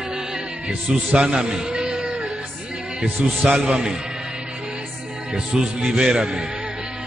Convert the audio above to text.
Jesús, sáname. Jesús, sálvame. Jesús, libérame.